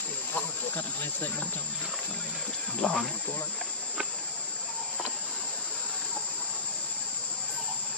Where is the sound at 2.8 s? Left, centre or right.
Centre.